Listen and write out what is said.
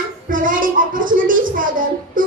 Providing opportunities for them to.